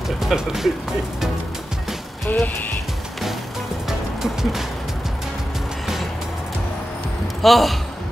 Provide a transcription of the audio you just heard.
아.